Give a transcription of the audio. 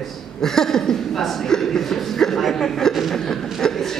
Fascinating, isn't it? It's